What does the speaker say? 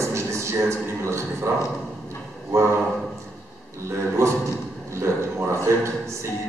مجلس جهة بني ملال خنيفرة والوفد المرافق السيد.